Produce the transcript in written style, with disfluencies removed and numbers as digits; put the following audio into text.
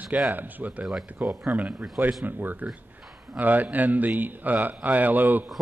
Scabs, what they like to call permanent replacement workers. And the ILO